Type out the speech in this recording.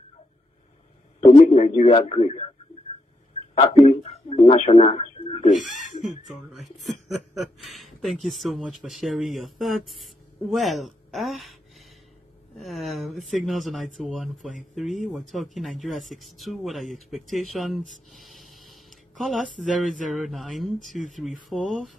To make Nigeria great. Happy National Day. It's all right. Thank you so much for sharing your thoughts. Well, Signals on 91.3. We're talking Nigeria 62. What are your expectations? Call us 009 234.